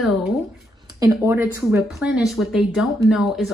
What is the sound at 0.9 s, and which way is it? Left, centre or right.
Speech, centre.